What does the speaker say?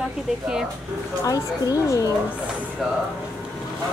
बाकी देखें आइसक्रीम्स।